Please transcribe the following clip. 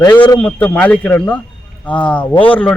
Driver ಮತ್ತು ಮಾಲೀಕರನ್ನು overload.